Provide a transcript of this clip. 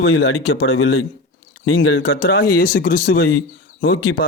அடிக்கப்படவில்லை. நீங்கள் கர்த்தராகிய இயேசு கிறிஸ்துவை நோக்கி.